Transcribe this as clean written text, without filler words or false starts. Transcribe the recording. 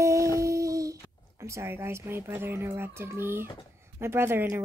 I'm sorry, guys. My brother interrupted me.